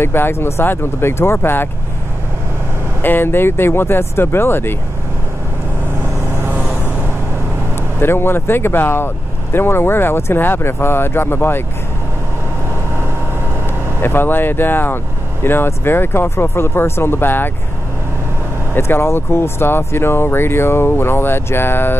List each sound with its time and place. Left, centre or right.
0.0 s speech: left
3.0 s speech: left
8.0 s speech: left
14.0 s speech: left
18.8 s speech: left